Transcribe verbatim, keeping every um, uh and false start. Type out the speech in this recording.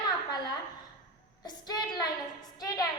मापाला straight line, straight.